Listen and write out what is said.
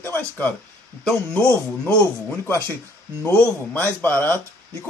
Até mais caro. Então, novo, novo, o único que eu achei novo, mais barato e